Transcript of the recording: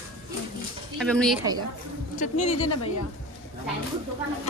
अभी हम लोग ये खाएगा। चटनी दीजिए ना भैया।